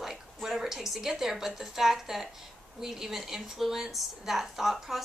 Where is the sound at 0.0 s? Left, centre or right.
Centre.